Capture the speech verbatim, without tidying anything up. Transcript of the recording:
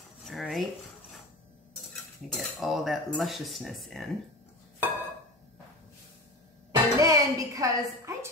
All right, you get all that lusciousness in. And then because I